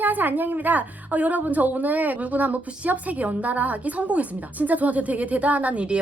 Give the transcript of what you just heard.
안녕하세요, 안녕입니다. 여러분, 저 오늘 물구나무 푸시업 3개 연달아 하기 성공했습니다. 진짜 저한테 되게 대단한 일이에요.